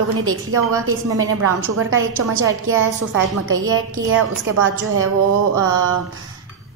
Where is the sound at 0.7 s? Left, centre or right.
Centre.